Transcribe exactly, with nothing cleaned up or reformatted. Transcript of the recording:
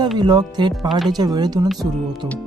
Vlog थेट पहाटेच्या वेळेतूनच सुरू होतो.